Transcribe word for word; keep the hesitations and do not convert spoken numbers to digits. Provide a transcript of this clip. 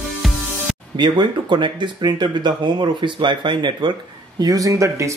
We are going to connect this printer with the home or office Wi-Fi network using the